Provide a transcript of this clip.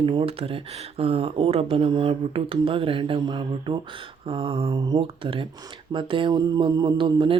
ನೋಡ್ತಾರೆ. ಊರ ಹಬ್ಬನ ಮಾಡಿಬಿಟ್ಟು ತುಂಬ ಗ್ರ್ಯಾಂಡಾಗಿ ಮಾಡಿಬಿಟ್ಟು ಹೋಗ್ತಾರೆ. ಮತ್ತು ಒಂದೊಂದು ಮನೆ.